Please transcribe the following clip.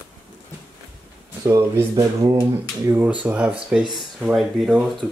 So this bedroom, you also have space right below to